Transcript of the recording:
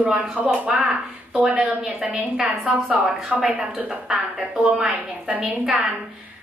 รอนเขาบอกว่าตัวเดิมเนี่ยจะเน้นการซอกซอนเข้าไปตามจุดต่างๆ แต่ตัวใหม่เนี่ยจะเน้นการ